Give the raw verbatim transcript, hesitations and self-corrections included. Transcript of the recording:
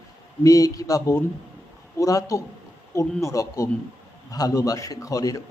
মেয়ে কিবা বোন, ওরা তো অন্য রকম, ভালোবাসে ঘরের।